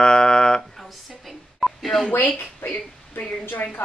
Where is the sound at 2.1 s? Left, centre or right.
Left.